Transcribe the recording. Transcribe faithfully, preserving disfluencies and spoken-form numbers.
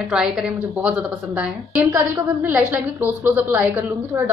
Try करें, मुझे बहुत ज्यादा पसंद आए हैं। सेम काजल को मैं अपने लैश लाइन के close close apply कर लूंगी, थोड़ा।